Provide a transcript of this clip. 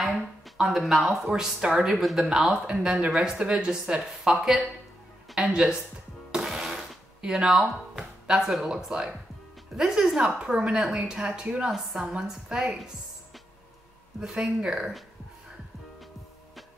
On the mouth or started with the mouth and then the rest of it just said fuck it and just, you know, that's what it looks like. This is not permanently tattooed on someone's face. The finger.